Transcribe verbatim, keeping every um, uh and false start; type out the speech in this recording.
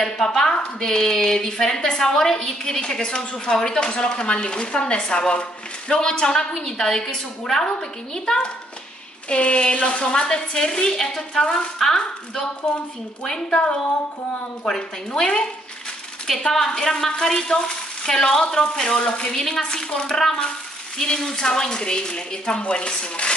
El papá de diferentes sabores, y es que dice que son sus favoritos, que son los que más le gustan de sabor. Luego hemos echado una cuñita de queso curado pequeñita. Eh, los tomates cherry, estos estaban a dos con cincuenta, dos con cuarenta y nueve, que estaban, eran más caritos que los otros, pero los que vienen así con ramas tienen un sabor increíble y están buenísimos.